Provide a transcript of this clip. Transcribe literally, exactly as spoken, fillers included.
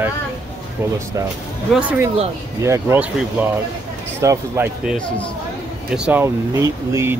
Full of stuff. Grocery vlog. Yeah, grocery vlog. Stuff like this is, it's all neatly.